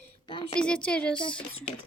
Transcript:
Ben Biz yatıyoruz. Gel şurada.